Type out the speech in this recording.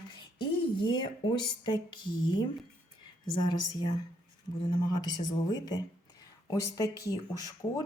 І є ось такі, зараз я буду намагатися зловити, ось такі ушкодження.